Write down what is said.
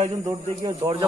একজন দৌড় দিয়ে গিয়ে দরজা।